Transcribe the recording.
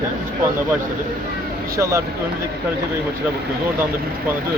3 puanla başladık. İnşallah artık önümüzdeki Karacabey maçına bakıyoruz. Oradan da bir 3 puanla döneriz.